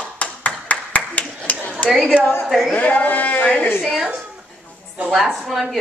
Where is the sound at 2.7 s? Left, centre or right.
Left.